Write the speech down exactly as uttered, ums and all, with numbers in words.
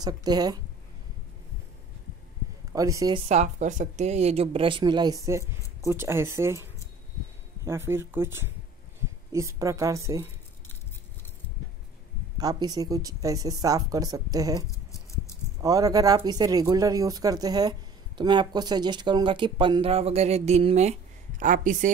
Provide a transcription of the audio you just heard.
सकते हैं और इसे साफ़ कर सकते हैं। ये जो ब्रश मिला इससे कुछ ऐसे या फिर कुछ इस प्रकार से आप इसे कुछ ऐसे साफ़ कर सकते हैं। और अगर आप इसे रेगुलर यूज़ करते हैं तो मैं आपको सजेस्ट करूंगा कि पंद्रह वगैरह दिन में आप इसे।